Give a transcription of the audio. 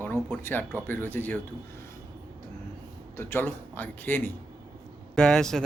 গরম পড়ছে আর টপে রয়েছে যেহেতু, তো চলো আগে খেয়ে নিই।